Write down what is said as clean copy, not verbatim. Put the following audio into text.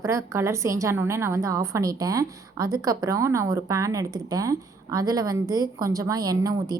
அப்புறம் colour change ஆனோடனே நான் வந்து ஆஃப் பண்ணிட்டேன். அதுக்கப்புறம் நான் ஒரு பேன் எடுத்துக்கிட்டேன். அதில் வந்து கொஞ்சமாக எண்ணெய் ஊற்றி.